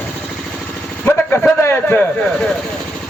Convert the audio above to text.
मग आता कसं जायचं?